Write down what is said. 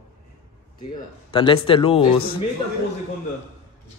Digga. Dann lässt der los. 60 Meter pro Sekunde.